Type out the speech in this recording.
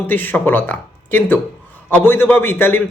সফলতা। কিন্তু অবৈধভাবে ইতালির